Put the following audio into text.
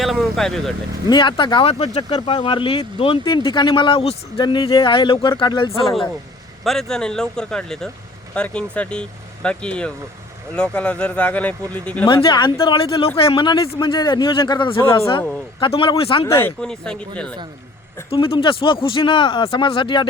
केला म्हणून काय बिघडलंय? मी आता गावात पण चक्कर मारली, 2-3 ठिकाणी मला ऊस ज्यांनी जे आहे लवकर काढलेला दिसायला लागला. हो. बरेच जणांनी लवकर काढले तर पार्किंगसाठी, बाकी लोकांना जर जागा नाही पुरली तिकडे. म्हणजे आंतरवालीतले लोक हे मनानेच म्हणजे नियोजन करतात सगळं असं हो. का तुम्हाला कोणी सांगतंय? नाही, कोणी सांगितलेलं नाही. तुम्ही तुमच्या स्वखुशीनं समाजासाठी या.